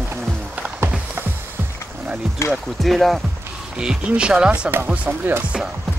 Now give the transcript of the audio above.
On a les deux à côté là. Et Inch'Allah, ça va ressembler à ça.